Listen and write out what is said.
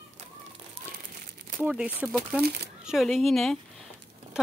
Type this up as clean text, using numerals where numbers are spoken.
Burada ise bakın şöyle yine.